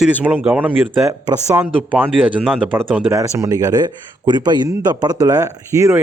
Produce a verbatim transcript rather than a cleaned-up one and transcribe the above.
Series மூலம் கவனம் ஈர்த்த பிரசாந்த் பாண்டியராஜன் தான் அந்த படத்தை வந்து டைரக்ஷன் பண்ணிக்காரு. குறிப்பாக இந்த படத்தில் ஹீரோயின்.